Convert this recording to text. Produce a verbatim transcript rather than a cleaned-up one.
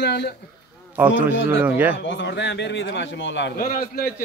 oltmish millionga. Bozorda ham bermaydi mana shu mollarni. Aka.